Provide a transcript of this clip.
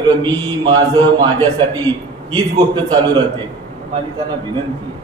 मी माझं माझ्यासाठी हीच गोष्ट चालू राहते. माझी त्यांना विनंती.